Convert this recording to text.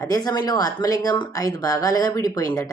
అదే సమయంలో ఆత్మలింగం 5 భాగాలుగా విడిపోయిందట.